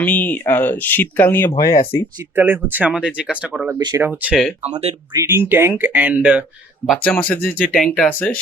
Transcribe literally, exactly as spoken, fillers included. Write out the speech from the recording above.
আমি আহ, শীতকাল নিয়ে ভয়ে আছি। শীতকালে হচ্ছে আমাদের যে কাজটা করা লাগবে সেটা হচ্ছে আমাদের breeding tank and বাচ্চা মাছের যে যে ট্যাঙ্কটা আছে।